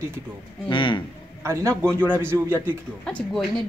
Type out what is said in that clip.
TikTok. Alina kugonjoola bizibu bya TikTok. Anti gwe olina.